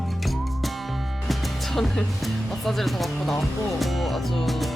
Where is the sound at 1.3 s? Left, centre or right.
Centre.